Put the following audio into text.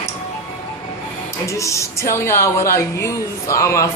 I'm just telling y'all what I use on my